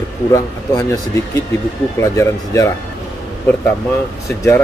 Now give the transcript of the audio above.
Berkurang atau hanya sedikit di buku pelajaran sejarah. Pertama, sejarah.